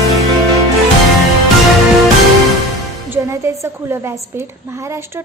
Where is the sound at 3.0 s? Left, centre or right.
Centre.